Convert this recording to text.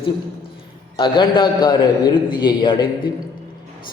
அகண்டாகார விருத்தியை அடைந்து.